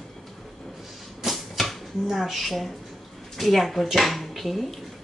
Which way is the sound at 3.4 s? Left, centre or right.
Centre.